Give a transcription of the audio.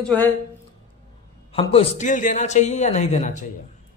जो है हमको स्टील देना चाहिए या नहीं देना चाहिए।